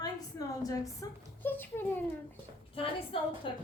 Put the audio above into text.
Hangisini alacaksın? Hiçbirini. Bir tanesini alıp tak.